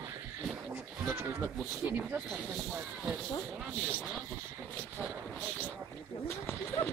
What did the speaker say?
Znaczy znak morski. Filip, zostaw ten płat. Co?